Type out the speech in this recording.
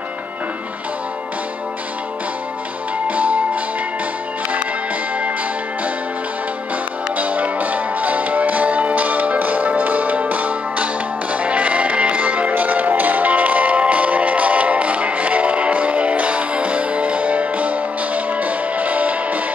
(no speech)